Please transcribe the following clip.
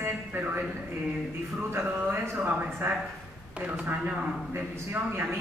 Pero él disfruta todo eso a pesar de los años de prisión y a mí.